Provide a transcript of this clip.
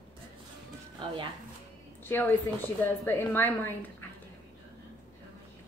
Oh, yeah. She always thinks she does, but in my mind, I do.